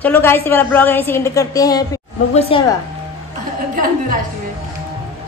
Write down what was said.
चलो गाइस, ये वाला ब्लॉग यहीं से एंड करते हैं। फिर बबुआ से। ध्यान दो लास्ट में।